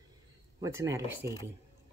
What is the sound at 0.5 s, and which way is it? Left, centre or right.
Speech, centre.